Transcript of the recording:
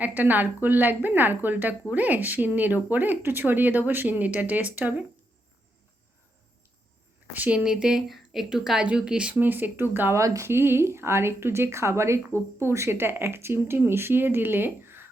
একটা নারকোল লাগবে, নারকোলটা কুড়ে সিন্নির ওপরে একটু ছড়িয়ে দেবো, সিন্নিটা টেস্ট হবে। সিন্নিতে একটু কাজু কিশমিশ, একটু গাওয়া ঘি আর একটু যে খাবারের কর্পূর সেটা এক চিমটি মিশিয়ে দিলে।